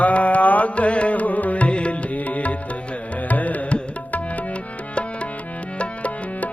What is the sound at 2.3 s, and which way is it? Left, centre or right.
Music, left.